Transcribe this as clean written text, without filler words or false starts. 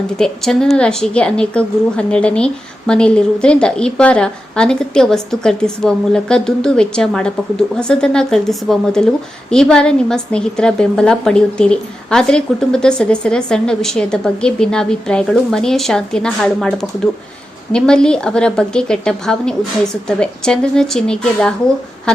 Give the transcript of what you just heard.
ಹೊಂದಿದೆ. ಚಂದ್ರನ ರಾಶಿಗೆ ಅನೇಕ ಗುರು 12ನೇ ಮನೆಯಲ್ಲಿರುವುದರಿಂದ ಈ ವಾರ ಅನಗತ್ಯ ವಸ್ತು ಖರೀದಿಸುವ ಮೂಲಕ ದುಂದು ವೆಚ್ಚ ಮಾಡಬಹುದು. ಹೊಸದನ್ನ ಖರೀದಿಸುವ ಮೊದಲು ಈ ವಾರ ನಿಮ್ಮ ಸ್ನೇಹಿತರ ಬೆಂಬಲ ಪಡೆಯುತ್ತೀರಿ. ಆದರೆ ಕುಟುಂಬದ ಸದಸ್ಯರ ಸಣ್ಣ ವಿಷಯದ ಬಗ್ಗೆ ಭಿನ್ನಾಭಿಪ್ರಾಯಗಳು ಮನೆಯ ಶಾಂತಿಯನ್ನು ಹಾಳು ಮಾಡಬಹುದು. ನಿಮ್ಮಲ್ಲಿ ಅವರ ಬಗ್ಗೆ ಕೆಟ್ಟ ಭಾವನೆ ಉದ್ಭವಿಸುತ್ತವೆ. ಚಂದ್ರನ ಚಿಹ್ನೆಗೆ ರಾಹು.